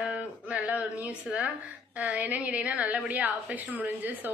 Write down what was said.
நல்ல ஒரு நியூஸ் தான். என்னென்னு கேட்டிங்கன்னா, நல்லபடியாக ஆப்ரேஷன் முடிஞ்சு. ஸோ.